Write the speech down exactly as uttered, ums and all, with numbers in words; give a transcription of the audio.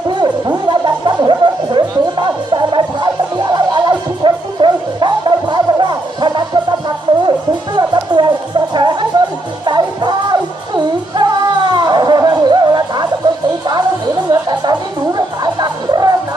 ที่ที่ระดับกันหัวรถหัวสีมาแต่ใบพายมันมีอะไรอะไรที่คนที่เคยเพราะใบพายบอกว่าถ้ามันจะตะหนักมือถึงเสื้อจะเปื่อยแต่ขอให้เป็นใบพายสีฟ้า โอ้โหราคาจะเป็นสีฟ้าและสีน้ำเงินแต่ตอนนี้ดูด้วยสายตาเริ่ม